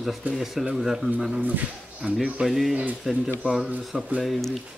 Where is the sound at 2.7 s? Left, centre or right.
Right.